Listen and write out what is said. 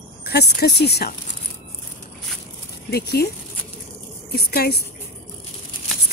खसखसी साग। देखिए इसका।